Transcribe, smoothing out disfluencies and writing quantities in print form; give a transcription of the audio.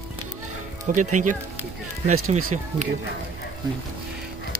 Okay, thank you. Nice to meet you.